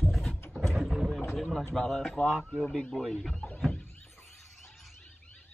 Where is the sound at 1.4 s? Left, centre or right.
Centre.